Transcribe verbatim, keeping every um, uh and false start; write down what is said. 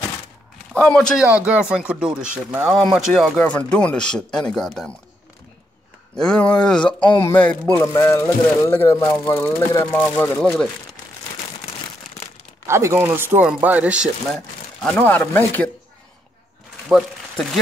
How much of y'all girlfriend could do this shit, man? How much of y'all girlfriend doing this shit? Any goddamn one. If it is a homemade bullet, man. Look at that, look at that motherfucker, look at that motherfucker, look at that. I be going to the store and buy this shit, man. I know how to make it, but to get